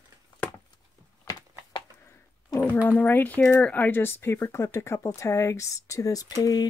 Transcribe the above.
Over on the right here, I just paper clipped a couple tags to this page.